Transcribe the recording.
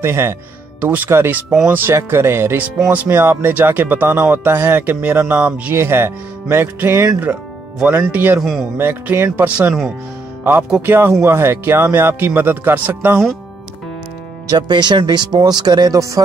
हैं तो उसका रिस्पॉन्स चेक करें। रिस्पॉन्स में आपने जाके बताना होता है कि मेरा नाम ये है, मैं एक ट्रेंड वॉलंटियर हूँ, मैं एक ट्रेंड पर्सन हूँ, आपको क्या हुआ है, क्या मैं आपकी मदद कर सकता हूँ। जब पेशेंट रिस्पॉन्स करे तो।